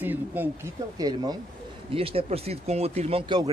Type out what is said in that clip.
Com o Kittel, que é irmão, e este é parecido com outro irmão que é o